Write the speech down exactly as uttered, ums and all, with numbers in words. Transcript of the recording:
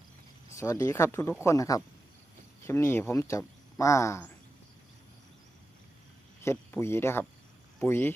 สวัสดีครับทุกๆคนนะครับ คลิปนี้ผมจะมา เฮ็ดปุ๋ยนะครับ ปุ๋ย